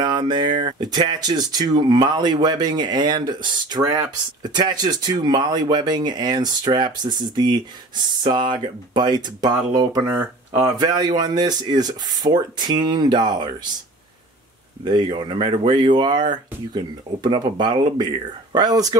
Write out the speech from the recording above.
On there. Attaches to MOLLE webbing and straps. Attaches to MOLLE webbing and straps. This is the SOGBite bottle opener. Value on this is $14. There you go. No matter where you are, you can open up a bottle of beer. All right, let's go.